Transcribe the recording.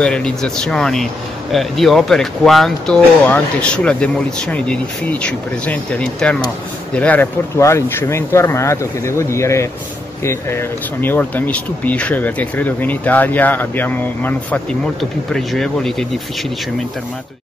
Realizzazioni di opere, quanto anche sulla demolizione di edifici presenti all'interno dell'area portuale in cemento armato, che devo dire che ogni volta mi stupisce, perché credo che in Italia abbiamo manufatti molto più pregevoli che edifici di cemento armato.